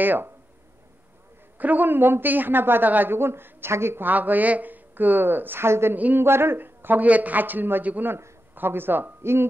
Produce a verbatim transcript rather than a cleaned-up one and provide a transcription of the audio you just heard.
그리고 몸뚱이 하나 받아가지고 자기 과거에 그 살던 인과를 거기에 다 짊어지고는 거기서 인.